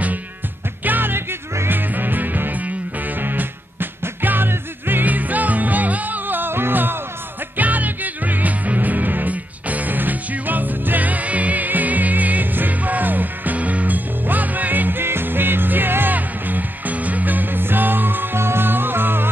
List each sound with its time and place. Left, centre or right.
0.8 s music: right